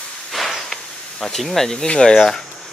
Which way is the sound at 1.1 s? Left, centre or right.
Centre.